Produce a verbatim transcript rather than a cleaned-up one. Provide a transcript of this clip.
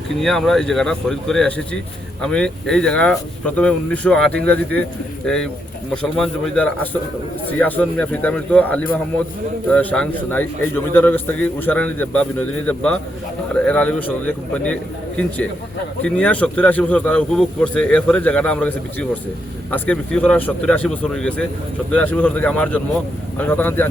কিনিয়ে আমরা এই জায়গাটা খরিদ করে এসেছি। আমি এই জায়গা প্রথমে উনিশশো আট ইংরাজিতে এই মুসলমান জমিদার আসন শ্রী আসন মিয়া ফিতামৃত আলী মাহমুদ সাং সুনাই এই জমিদারের কাছ থেকে উষারানী দেব্বা, বিনোদিনী দেব্বা আর এর আলী সদস্য কোম্পানি কিনছে। কিনিয়া সত্তর আশি বছর তারা উপভোগ করছে। এরপরে জায়গাটা আমরা কাছে বিক্রি করছে। আজকে বিক্রি করার সত্তর আশি বছর হয়ে গেছে। সত্তর আশি বছর থেকে আমার জন্ম, আমি শতাকান্তি।